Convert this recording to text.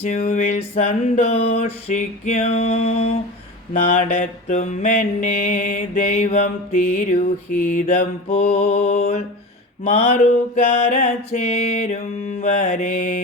യേശുവിൽ സന്തോഷിക്കും. നടത്തും എന്നെ ദൈവം തിരുഹിതം പോൽ മാറുകര ചേരും വരെ.